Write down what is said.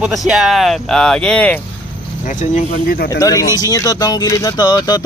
Butas yan. Okay. Nasaan yung kan dito? Ito, linisin nyo to, itong gilid na to. Ito.